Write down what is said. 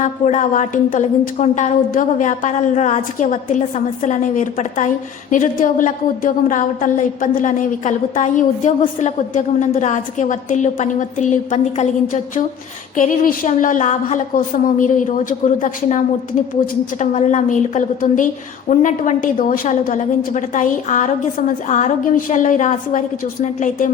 కూడా వాటిని తొలగించుకుంటారు. ఉద్యోగ వ్యాపారాలలో రాజకీయ ఒత్తిళ్ల సమస్యలు అనేవి ఏర్పడతాయి. నిరుద్యోగులకు ఉద్యోగం రావటంలో ఇబ్బందులు అనేవి కలుగుతాయి. ఉద్యోగస్తులకు ఉద్యోగం నందు రాజకీయ ఒత్తిళ్లు, పని ఒత్తిళ్లు ఇబ్బంది కలిగించవచ్చు. కెరీర్ విషయంలో లాభాల కోసము మీరు ఈరోజు గురు దక్షిణామూర్తిని పూజించటం వలన మేలు కలుగుతుంది. ఉన్నటువంటి దోషాలు తొలగించబడతాయి. ఆరోగ్య విషయంలో ఈ రాశి వారికి చూసినట్లయితే.